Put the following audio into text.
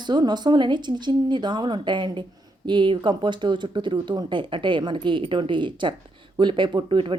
నొసములని చిన్ని చిన్ని దోమలు ఉంటాయండి. ఈ కంపోస్ట్ చుట్టూ తిరుగుతూ ఉంటాయి. అంటే మనకి ఇటువంటి చెత్త, ఉల్లిపాయ పొట్టు ఇటువంటి.